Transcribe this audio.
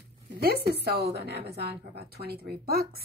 This is sold on Amazon for about 23 bucks.